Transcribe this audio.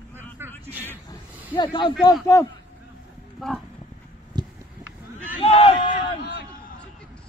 Yeah, come, come, come.